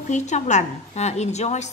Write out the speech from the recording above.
Khí trong lành, enjoy.